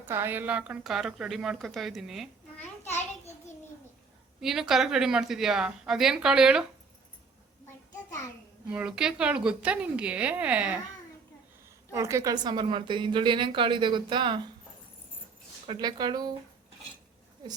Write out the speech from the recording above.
ಕಾಯೆಲ್ಲ ಹಾಕೊಂಡು ಖಾರಕ್ಕೆ ರೆಡಿ ಮಾಡ್ಕೊತಾ ಇದ್ದೀನಿ. ನೀನು ಖಾರಕ್ಕೆ ರೆಡಿ ಮಾಡ್ತಿದ್ಯಾ? ಅದೇನು ಕಾಳು ಹೇಳು? ಮೊಳಕೆ ಕಾಳು ಗೊತ್ತಾ ನಿಂಗೆ? ಮೊಳಕೆ ಕಾಳು ಸಾಂಬಾರು ಮಾಡ್ತಾಯಿದ್ದೀನಿ. ಇದರಲ್ಲಿ ಏನೇನು ಕಾಳು ಇದೆ ಗೊತ್ತಾ? ಕಡಲೆಕಾಳು.